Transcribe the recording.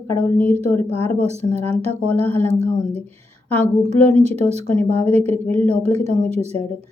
కడవలు నీరు తోడి పారబోస్తున్నారు. అంతా కోలాహలంగా ఉంది. ఆ గుంపులో నుంచి తోసుకుని బావి దగ్గరికి వెళ్ళి లోపలికి తొంగి చూశాడు.